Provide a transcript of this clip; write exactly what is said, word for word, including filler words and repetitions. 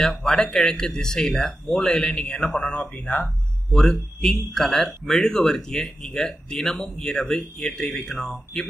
வடகிழக்கு திசையில மூலையில நீங்க என்ன பண்ணணும் அப்படின்னா ஒரு பிங்க் கலர் மெழுகுவர்த்தியை நீங்க தினமும் இரவு ஏற்றி வைக்கணும்.